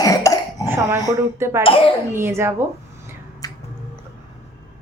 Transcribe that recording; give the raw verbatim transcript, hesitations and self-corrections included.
সময় করে উঠতে পারি নিয়ে যাব।